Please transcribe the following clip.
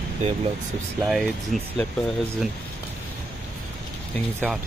They have lots of slides and slippers and things out.